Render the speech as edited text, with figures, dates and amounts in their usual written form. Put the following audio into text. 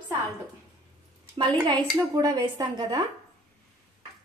Salt. మళ్ళీ రైస్లో కూడా వేస్తాం కదా.